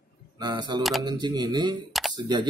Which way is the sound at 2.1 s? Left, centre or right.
Centre.